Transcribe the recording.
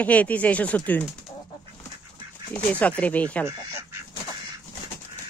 Hey, die ist eh schon so dünn. Die ist eh so ein Gräwecherl.